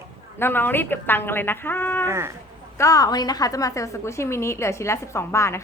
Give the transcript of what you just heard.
น้องๆรีบเก็บตังค์กันเลยนะคะ ก็วันนี้นะคะจะมาเซลล์สกูชี่มินิเหลือชิ้นละ 12 บาทนะคะ